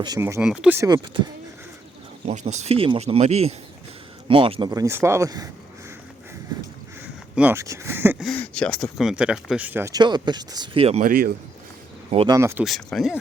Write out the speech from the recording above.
Ще можна Нафтусі випити. Можна Софії, можна Марії, можна Броніслави. Знову ж таки, часто в коментарях пишуть, а чого ви пишете Софія, Марія, вода Нафтуся? Та ні.